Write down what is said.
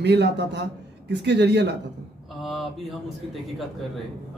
में लाता था, किसके जरिए लाता था? अभी हम उसकी तहकीकात कर रहे हैं।